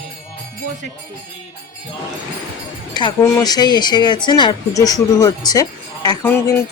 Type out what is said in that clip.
বস একটু। ঠাকুরমশাই এসে গেছেন আর পুজো শুরু হচ্ছে। এখন কিন্তু।